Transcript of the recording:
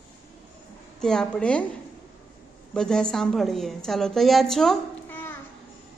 તે આપણે બધા સાંભળીએ. ચાલો, તૈયાર છો? હા.